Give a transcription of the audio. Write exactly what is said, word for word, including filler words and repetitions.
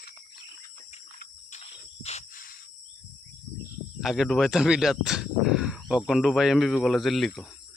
আগে ডুবাইতাম ইডাত, অখন ডুবাই এমবিবি কলেজের লিখো।